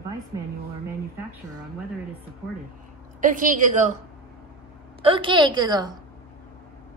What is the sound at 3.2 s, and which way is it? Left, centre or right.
Speech, right.